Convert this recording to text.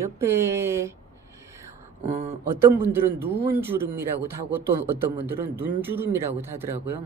옆에 어떤 분들은 누운 주름이라고도 하고 또 어떤 분들은 눈주름이라고도 하더라고요.